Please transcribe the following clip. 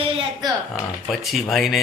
હા, પછી ભાઈને.